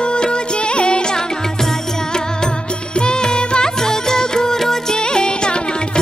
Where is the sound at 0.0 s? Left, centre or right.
Left.